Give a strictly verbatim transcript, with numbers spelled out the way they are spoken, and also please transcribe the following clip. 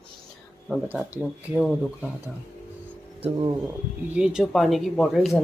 मैं बताती हूँ क्यों दुख रहा था। तो ये जो पानी की बॉटल्स है।